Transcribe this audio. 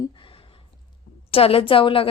चालत जावं लागत.